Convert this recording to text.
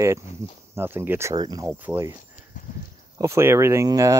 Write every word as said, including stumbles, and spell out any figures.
Nothing gets hurt, and hopefully, hopefully everything uh,